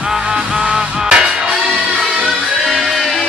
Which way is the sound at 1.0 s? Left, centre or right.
Centre.